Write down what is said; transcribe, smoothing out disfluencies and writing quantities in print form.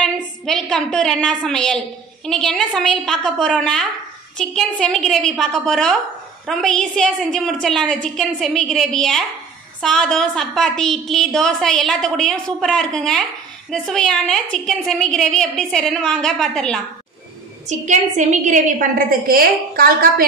Friends, welcome to Renna சமையல். இன்றைக்கி என்ன சமையல் பார்க்க போகிறோன்னா chicken semi gravy பார்க்க போகிறோம். ரொம்ப ஈஸியாக செஞ்சு முடிச்சிடலாம் அந்த சிக்கன் செமி கிரேவியை. சாதம், சப்பாத்தி, இட்லி, தோசை எல்லாத்துக்கூடயும் சூப்பராக இருக்குங்க. இந்த சுவையான chicken semi gravy எப்படி செய்கிறேன்னு வாங்க பார்த்துடலாம். Chicken semi gravy பண்ணுறதுக்கு 1/4 கப்.